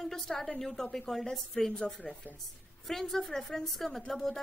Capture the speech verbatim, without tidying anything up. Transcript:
To start a new topic called as frames of reference. Frames of reference का मतलब होता।